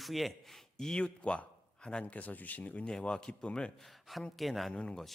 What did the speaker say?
이후에 이웃과 하나님께서 주신 은혜와 기쁨을 함께 나누는 것이.